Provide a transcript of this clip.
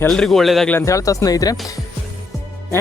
ಎಲ್ರಿಗೂ ಒಳ್ಳೇದಾಗಲಿ ಅಂತ ಹೇಳ್ತಾ ಸ್ನೇಹಿತರೆ.